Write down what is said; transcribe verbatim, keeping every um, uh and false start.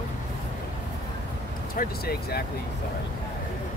It's hard to say exactly.